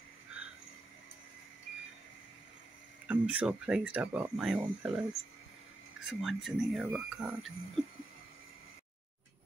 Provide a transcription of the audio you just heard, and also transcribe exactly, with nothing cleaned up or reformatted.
I'm so pleased I brought my own pillows, because the ones in here are rock hard.